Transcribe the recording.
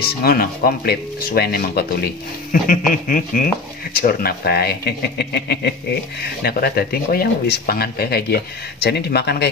Wis ngono, komplit suwene mengko tuli. Jorna bae. Nek ora dadi engko ya wis pangan bae kayak gini. Jadi dimakan kayak.